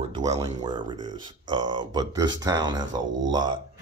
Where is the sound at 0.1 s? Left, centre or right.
Centre.